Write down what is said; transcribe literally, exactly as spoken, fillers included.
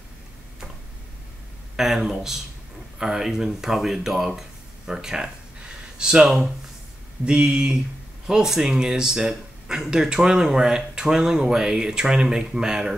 Animals, uh, even probably a dog or a cat. So the whole thing is that they're toiling, toiling away at trying to make matter.